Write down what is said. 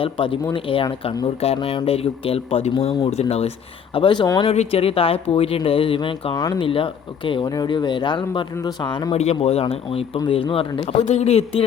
13A ആണ്. കണ്ണൂർക്കാരനായതുകൊണ്ടായിരിക്കും KL 13 കൊടുത്തിട്ടുണ്ടാവും guys. അപ്പോൾ ഗൈസ്, ഓനൊരു ചെറിയ താഴെ പോയിട്ടുണ്ട് ഗൈസ്. ഇവനെ കാണുന്നില്ല. ഓക്കെ, ഓനെവിടെയോ വരാനും പറഞ്ഞിട്ട് സാധനം മേടിക്കാൻ പോയതാണ്. ഓൻ ഇപ്പം വരുന്നു പറഞ്ഞിട്ടുണ്ട്. അപ്പോൾ ഇത് ഇവിടെ എത്തി.